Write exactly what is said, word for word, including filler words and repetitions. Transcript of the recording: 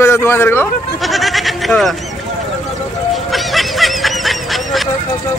তোমাদেরকে। হ্যাঁ।